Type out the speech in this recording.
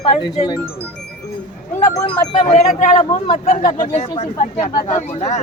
పరిస్థితి ఉన్న భూమి మొత్తం 7 ఎకరాల భూమి మొత్తం అట్లా చేసేసి పచ్చ.